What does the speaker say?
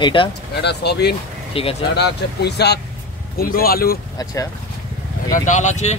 এটা? এটা সয়াবিন। ঠিক আছে। এটা হচ্ছে পুঁই শাক, কুমড়ো আলু। আচ্ছা। এটা ডাল আছে।